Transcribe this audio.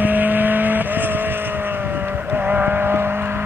(no speech)